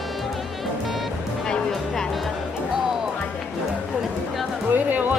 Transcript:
나 요 옆에 앉아도 돼? 왜 이래요?